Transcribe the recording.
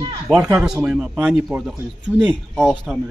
बर्खाको समयमा पानी पर्दाखेरि चुने अवस्थामा।